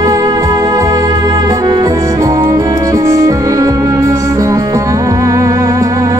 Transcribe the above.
Let the started to sing so far.